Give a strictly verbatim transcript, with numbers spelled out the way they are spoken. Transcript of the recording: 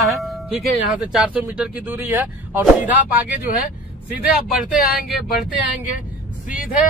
है, ठीक है। यहाँ से चार सौ मीटर की दूरी है और सीधा आप आगे जो है सीधे आप बढ़ते आएंगे बढ़ते आएंगे सीधे।